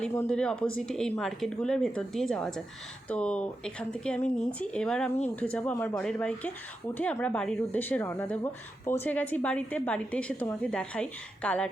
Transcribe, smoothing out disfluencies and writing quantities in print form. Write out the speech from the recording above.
মন্দিরের অপোজিটে এই মার্কেটগুলোর ভেতর দিয়ে যাওয়া যায়। তো এখান থেকে আমি নিয়েছি। এবার আমি উঠে যাব আমার বরের বাইকে, উঠে আমরা বাড়ির উদ্দেশ্যে রওনা দেবো। পৌঁছে গেছি বাড়িতে। বাড়িতে এসে তোমাকে দেখাই কালার।